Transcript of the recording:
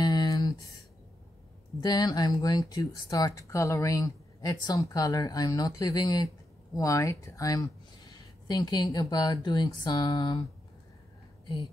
And then I'm going to start coloring, add some color. I'm not leaving it white. I'm thinking about doing some